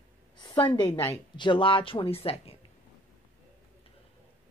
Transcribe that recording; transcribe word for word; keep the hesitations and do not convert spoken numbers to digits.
Sunday night, July twenty-second.